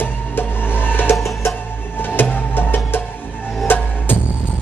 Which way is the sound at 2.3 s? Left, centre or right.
Left.